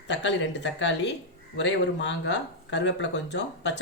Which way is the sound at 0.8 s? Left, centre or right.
Left.